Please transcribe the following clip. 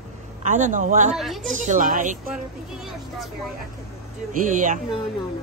I don't know what she like. Butter pecan or strawberry, I can do. Yeah. No.